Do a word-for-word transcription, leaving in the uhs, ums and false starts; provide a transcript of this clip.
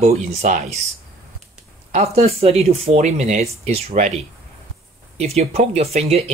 In size. After thirty to forty minutes, it's ready. If you poke your finger